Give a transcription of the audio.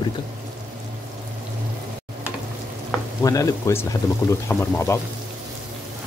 بابريكا، وهنقلب كويس لحد ما كله يتحمر مع بعض.